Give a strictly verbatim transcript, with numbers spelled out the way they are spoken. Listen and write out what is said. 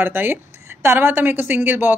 పడతాయి. తర్వాత మీకు సింగిల్ బాక్స్.